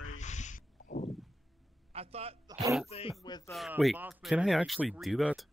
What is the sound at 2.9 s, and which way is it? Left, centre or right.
Speech, left.